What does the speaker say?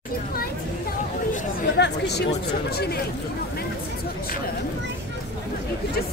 Well, that's because she was touching it. You're not meant to touch them. You could just.